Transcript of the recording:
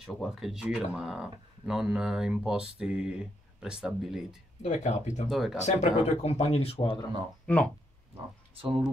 Faccio qualche giro, ma non in posti prestabiliti. Dove capita? Dove capita? Sempre con i tuoi compagni di squadra? No. No. No, sono.